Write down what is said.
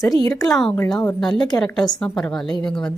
சரி இருக்கலாம், அவங்களாம் ஒரு நல்ல கேரக்டர்ஸ்னால் பரவாயில்ல. இவங்க வந்து.